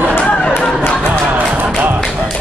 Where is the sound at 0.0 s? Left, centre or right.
Left.